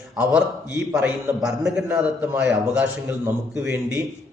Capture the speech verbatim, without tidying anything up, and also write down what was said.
അവർ ഈ പറയുന്ന ഭരണഘടനാദത്തമായ അവകാശങ്ങൾ നമുക്ക് വേണ്ടി.